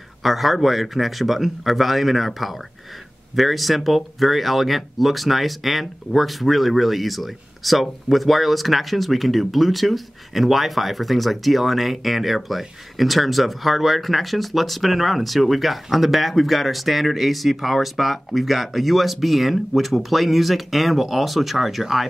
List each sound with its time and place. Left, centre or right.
0.2 s speech: centre